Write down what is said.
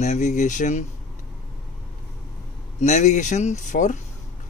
Navigation for.